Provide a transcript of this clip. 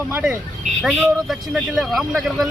ಮಾಡಿ ಬೆಂಗಳೂರು ದಕ್ಷಿಣ ಜಿಲ್ಲೆ ರಾಮನಗರದಲ್ಲಿ.